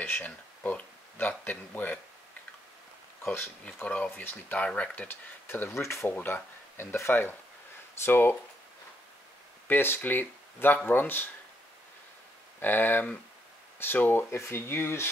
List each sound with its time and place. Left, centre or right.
0.0 s speech: left
3.6 s speech: left
4.2 s speech: left
4.6 s speech: centre
4.9 s speech: left
6.1 s speech: left
9.7 s speech: left
12.5 s speech: left
14.3 s speech: left